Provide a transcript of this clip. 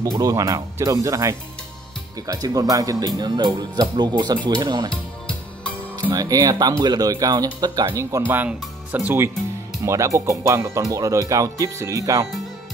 Bộ đôi hoàn hảo, chất âm rất là hay. Kể cả trên con vang trên đỉnh nó đều dập logo Sansui hết không này. Đấy, E80 là đời cao nhé. Tất cả những con vang Sansui mà đã có cổng quang là toàn bộ là đời cao, chip xử lý cao.